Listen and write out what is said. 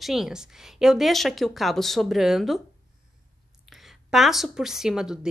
Eu deixo aqui o cabo sobrando, passo por cima do